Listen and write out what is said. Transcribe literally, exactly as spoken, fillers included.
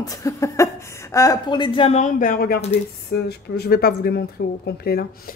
Euh, pour les diamants, ben regardez, je ne vais pas vous les montrer au complet là.